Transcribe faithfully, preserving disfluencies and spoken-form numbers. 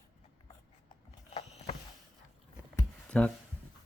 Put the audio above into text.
작.